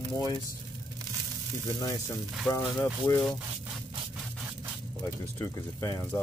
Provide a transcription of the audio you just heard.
Moist. Keep it nice and browning up well. I like this too because it fans out.